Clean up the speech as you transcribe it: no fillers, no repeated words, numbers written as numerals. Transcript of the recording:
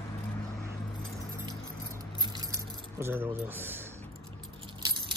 こちらでございます。